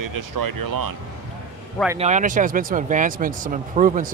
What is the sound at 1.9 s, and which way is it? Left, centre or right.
Speech, centre.